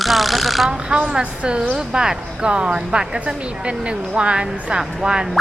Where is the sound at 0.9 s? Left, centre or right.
Right.